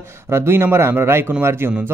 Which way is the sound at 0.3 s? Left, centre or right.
Right.